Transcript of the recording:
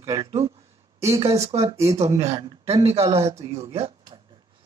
Equal to A का square, ए तो हमने 10 निकाला है तो ये हो गया 100।